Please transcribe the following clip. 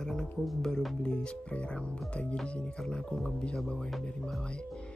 Karena aku baru beli spray rambut lagi di sini karena aku nggak bisa bawa yang dari Malai.